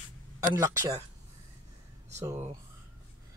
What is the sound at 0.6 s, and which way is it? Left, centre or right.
Speech, centre.